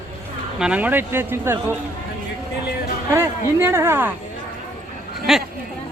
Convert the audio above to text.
మనం కూడా ఇట్లే వచ్చింది సరిపో. అరే ఇన్నేడరా.